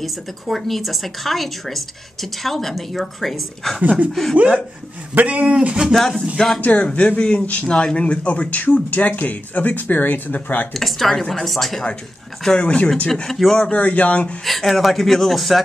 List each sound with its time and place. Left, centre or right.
0.0 s speech: centre
5.1 s speech: right
5.9 s speech: centre
6.6 s speech: left
10.7 s speech: centre
12.4 s speech: centre
13.3 s speech: centre
13.7 s speech: left
14.4 s speech: centre